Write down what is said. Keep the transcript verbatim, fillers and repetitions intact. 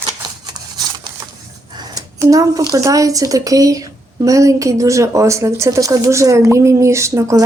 І нам попадається такий миленький дуже ослик. Це така дуже мімімішна колекція.